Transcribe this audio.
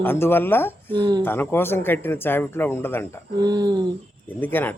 అందువల్ల తన కోసం కట్టిన చావిట్లో ఉండదంట. ఎందుకని?